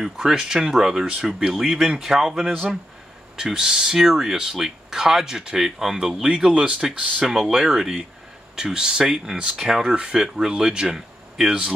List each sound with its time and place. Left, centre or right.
0.0 s speech: centre
7.2 s speech: centre
8.5 s speech: centre
9.0 s speech: centre